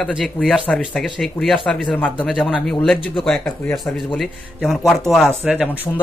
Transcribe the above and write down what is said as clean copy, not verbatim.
যে courier service থাকে সেই কুরিয়ার সার্ভিসের মাধ্যমে, যেমন আমি উল্লেখযোগ্য কয়েকটা কুরিয়ার সার্ভিস বলি, যেমন করতোয়া আছে, যেমন সুন্দর।